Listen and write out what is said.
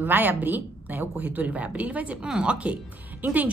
Vai abrir, né? O corretor ele vai abrir, ele vai dizer, ok, entendi.